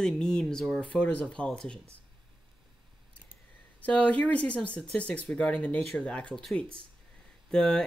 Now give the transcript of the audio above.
Memes or photos of politicians. So here we see some statistics regarding the nature of the actual tweets. The